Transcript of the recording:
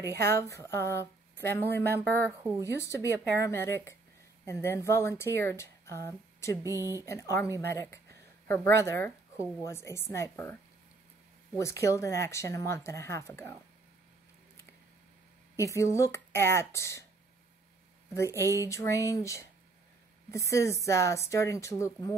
Have a family member who used to be a paramedic and then volunteered to be an army medic. Her brother, who was a sniper, was killed in action a month and a half ago. If you look at the age range, this is starting to look more.